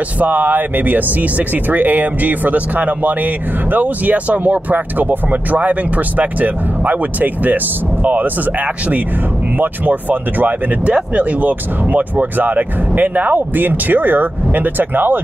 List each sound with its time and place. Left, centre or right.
0.2 s speech: right
9.6 s speech: right
10.9 s speech: right